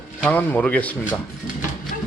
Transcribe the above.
향은 모르겠습니다.